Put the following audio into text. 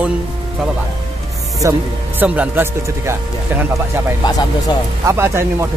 Berapa, Pak? 1973. Ya. Dengan Bapak siapa ini? Pak Santoso. Apa aja ini?